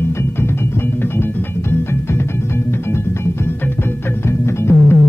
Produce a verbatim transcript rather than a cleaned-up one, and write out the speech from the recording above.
(no speech)